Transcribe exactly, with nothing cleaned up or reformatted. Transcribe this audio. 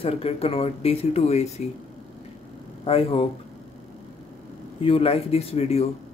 Circuit convert D C to A C. I hope you like this video.